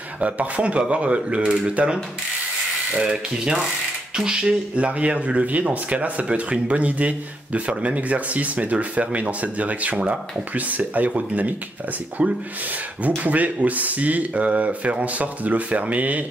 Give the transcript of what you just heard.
Parfois, on peut avoir le talon qui vient toucher l'arrière du levier. Dans ce cas-là, ça peut être une bonne idée de faire le même exercice, mais de le fermer dans cette direction-là. En plus, c'est aérodynamique, c'est cool. Vous pouvez aussi faire en sorte de le fermer.